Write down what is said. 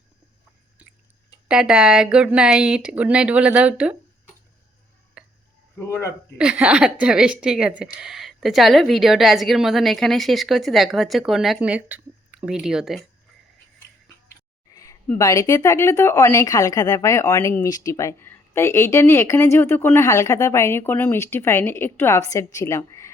Tata, good night. Good night বলে দাও একটু। শুভরাত্রি। আচ্ছা বেশ, ঠিক আছে। তো চলো ভিডিওটা আজকের মতন এখানে শেষ করছি, দেখা হচ্ছে কোনো এক নেক্সট ভিডিওতে। বাড়িতে থাকলে তো অনেক হালখাতা পায়, অনেক মিষ্টি পায়, তাই এইটা নিয়ে এখানে যেহেতু কোনো হালখাতা পাইনি, কোনো মিষ্টি পাইনি, একটু আপসেট ছিলাম।